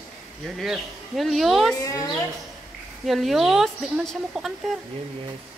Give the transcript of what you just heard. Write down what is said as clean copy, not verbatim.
Julius. Julius. Julius. Di man siya mo ko anter. Julius.